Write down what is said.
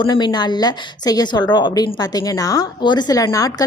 பௌர்ணமி நாளில் செய்ய சொல்கிறோம் அப்படின்னு பார்த்தீங்கன்னா, ஒரு சில நாட்கள்.